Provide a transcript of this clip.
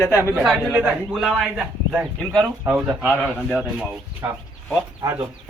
લેતા અમે બેઠા સાહેબને લેતા બોલાવા આઈ જા. જાય. એમ કરું? હા, જા. હારું હારું, તમે બેહો, તમે આવું. હા. હો. હા, જો.